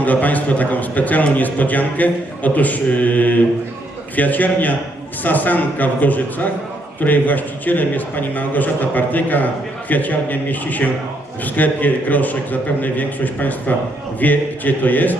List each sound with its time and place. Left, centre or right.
0.0 s a man's voice: left